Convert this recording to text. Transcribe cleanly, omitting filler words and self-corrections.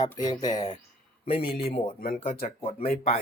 เพียงแต่ไม่มีรีโมทมันก็จะกดไม่ไป